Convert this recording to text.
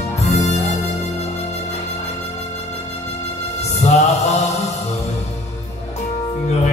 Xa quá rồi người.